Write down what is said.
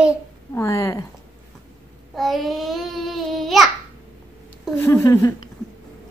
What? Yeah.